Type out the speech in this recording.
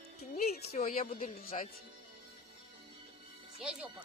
И все, я буду лежать.